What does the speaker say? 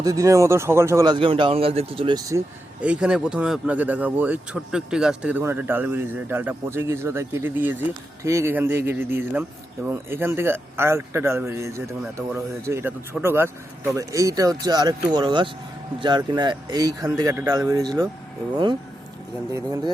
প্রতিদিনের মতো সকাল সকাল আজকে আমি ড্রাগন গাছ দেখতে চলে এসেছি। এইখানে প্রথমে আপনাকে দেখাবো এই ছোট্ট একটি গাছ থেকে দেখুন একটা ডাল বেরিয়েছে। ডালটা পচে গিয়েছিলো তাই কেটে দিয়েছি, ঠিক এখান থেকে কেটে দিয়েছিলাম। এবং এখান থেকে আর একটা ডাল বেরিয়েছে, দেখুন এত বড় হয়েছে। এটা তো ছোট গাছ, তবে এইটা হচ্ছে আরেকটু বড় গাছ, যার কিনা এইখান থেকে একটা ডাল বেরিয়েছিল এবং এখান থেকে।